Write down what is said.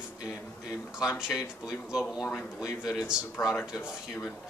In climate change, believe in global warming, believe that it's a product of human